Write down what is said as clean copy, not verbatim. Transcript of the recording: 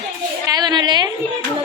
काय बनवले?